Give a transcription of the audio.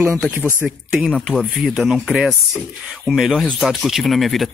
Planta que você tem na tua vida não cresce. O melhor resultado que eu tive na minha vida.